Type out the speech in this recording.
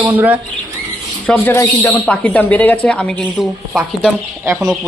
বন্ধুরা, সব জায়গায় কিন্তু এখন পাখির দাম বেড়ে গেছে। আমি কিন্তু পাখির দাম এখনও।